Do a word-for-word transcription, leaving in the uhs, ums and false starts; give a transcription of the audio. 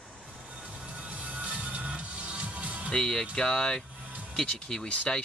There you go. Get your Kiwi station.